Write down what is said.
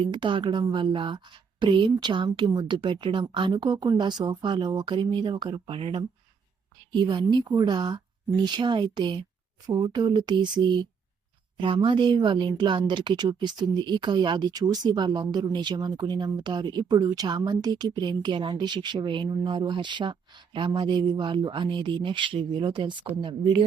Drink తాగడం వల్ల ప్రేమ్ చామ్కి ముద్దు పెట్టడం, అనుకోకుండా సోఫాలో ఒకరి మీద ఒకరు పడడం, ఇవన్నీ కూడా నిషా అయితే ఫోటోలు తీసి రమాదేవి వాళ్ళ ఇంట్లో అందరికీ చూపిస్తుంది. ఇక అది చూసి వాళ్ళందరూ నిజమనుకుని నమ్ముతారు. ఇప్పుడు చామంతికి ప్రేమ్కి ఎలాంటి శిక్ష వేయనున్నారు హర్ష, రమాదేవి వాళ్ళు అనేది నెక్స్ట్ రివ్యూలో తెలుసుకుందాం. వీడియో.